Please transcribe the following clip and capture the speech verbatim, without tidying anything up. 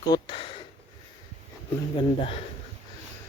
Ikot. Ang ganda.